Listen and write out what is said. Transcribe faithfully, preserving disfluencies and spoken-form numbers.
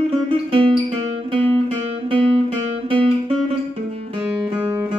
(no speech)